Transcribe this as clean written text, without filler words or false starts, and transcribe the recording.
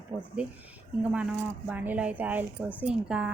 పోతుంది. ఇంకా మనం ఒక బాండీలో అయితే ఆయిల్ పోసి ఇంకా.